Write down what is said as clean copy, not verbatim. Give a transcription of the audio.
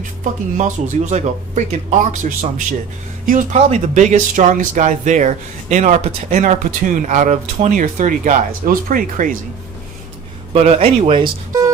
Fucking muscles. He was like a freaking ox or some shit. He was probably the biggest, strongest guy there in our platoon out of 20 or 30 guys. It was pretty crazy. But anyways, so